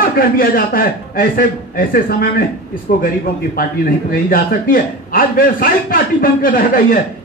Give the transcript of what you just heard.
कर दिया जाता है। ऐसे ऐसे समय में इसको गरीबों की पार्टी नहीं कही जा सकती है। आज व्यवसायिक पार्टी बनकर रह गई है।